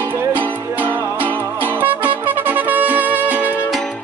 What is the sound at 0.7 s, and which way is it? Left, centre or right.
Music, right.